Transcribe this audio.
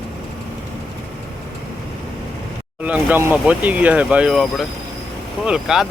અલંગ ગામમાં પહોંચી ગયા છે ભાઈઓ આપણે. ફૂલ કાદ.